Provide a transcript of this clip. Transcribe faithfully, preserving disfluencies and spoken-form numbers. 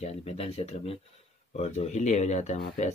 यानी मैदानी क्षेत्र में, और जो हिली एरिया आता है वहाँ पे।